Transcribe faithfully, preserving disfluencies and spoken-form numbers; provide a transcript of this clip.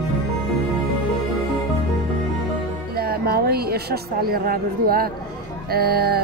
لە ماوەی شەش ساڵی ڕابردووە.